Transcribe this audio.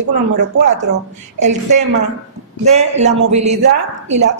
Número 4, el tema de la movilidad y la